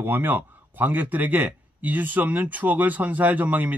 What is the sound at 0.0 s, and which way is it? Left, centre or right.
Speech, right.